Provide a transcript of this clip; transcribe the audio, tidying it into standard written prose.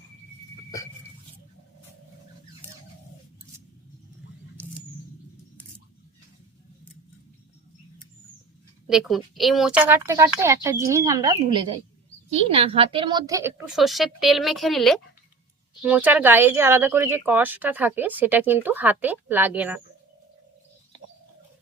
দেখুন, এই মোচা কাটতে কাটতে একটা জিনিস আমরা ভুলে যাই, কি না হাতের মধ্যে একটু সর্ষের তেল মেখে নিলে মোচার গায়ে যে আলাদা করে যে কষটা থাকে সেটা কিন্তু হাতে লাগে না।